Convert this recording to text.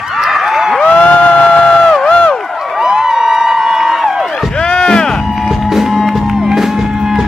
Yeah!